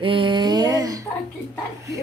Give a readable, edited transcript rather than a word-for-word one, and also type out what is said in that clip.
É. E ele tá aqui, tá aqui.